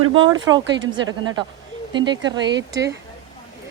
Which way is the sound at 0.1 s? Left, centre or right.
Centre.